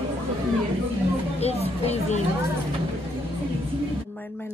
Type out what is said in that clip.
It's freezing. Mind my.